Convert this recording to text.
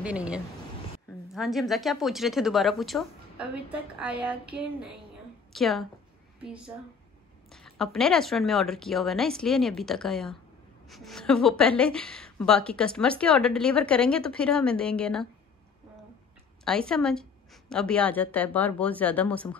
भी नहीं है। हाँ जी हमजा, क्या पूछ रहे थे? दोबारा पूछो। अभी तक आया कि नहीं है? क्या? पिज़्ज़ा। अपने रेस्टोरेंट में ऑर्डर किया हुआ है ना, इसलिए नहीं अभी तक आया। वो पहले बाकी कस्टमर्स के ऑर्डर डिलीवर करेंगे तो फिर हमें देंगे ना। आई समझ? अभी आ जाता है। बाहर बहुत ज़्यादा मौसम।